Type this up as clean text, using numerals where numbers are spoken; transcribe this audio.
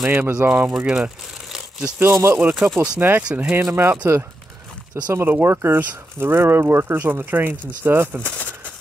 Amazon. We're gonna just fill them up with a couple of snacks and hand them out to some of the workers, the railroad workers on the trains and stuff. And